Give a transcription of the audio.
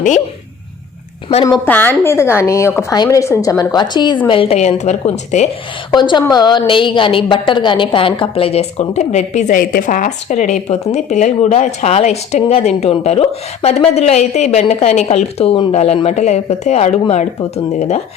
మనము ప్యాన్ మీద కానీ ఒక 5 మినిట్స్ ఉంచామనుకో, ఆ చీజ్ మెల్ట్ అయ్యేంత వరకు ఉంచితే కొంచెం నెయ్యి కానీ బట్టర్ కానీ ప్యాన్కి అప్లై చేసుకుంటే బ్రెడ్ పిజ్జా అయితే ఫాస్ట్గా రెడీ అయిపోతుంది. పిల్లలు కూడా చాలా ఇష్టంగా తింటూ ఉంటారు. మధ్య మధ్యలో అయితే ఈ బెండకాయని కలుపుతూ ఉండాలన్నమాట, లేకపోతే అడుగు మాడిపోతుంది కదా.